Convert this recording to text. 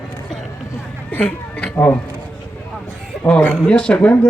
O, jeszcze głębiej.